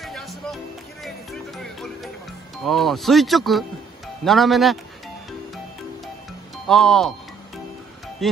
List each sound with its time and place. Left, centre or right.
0.0 s music: centre
2.6 s speech: centre
6.5 s speech: centre
8.2 s speech: centre